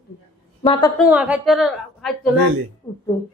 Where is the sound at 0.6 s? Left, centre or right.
Centre.